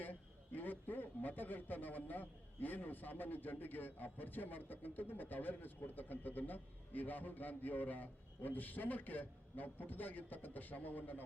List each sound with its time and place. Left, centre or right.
0.0 s a man's voice: left